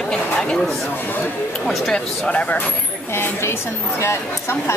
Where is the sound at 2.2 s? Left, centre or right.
Centre.